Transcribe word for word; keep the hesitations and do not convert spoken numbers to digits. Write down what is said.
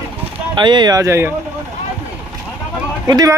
आइए आ जाइए।